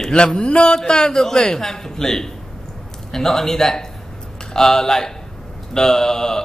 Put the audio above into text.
You have no time to play. Time to play. And not only that, like the